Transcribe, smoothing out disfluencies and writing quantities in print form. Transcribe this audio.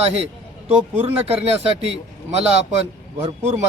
आहे तो पूर्ण करण्यासाठी मला आपण भरपूर.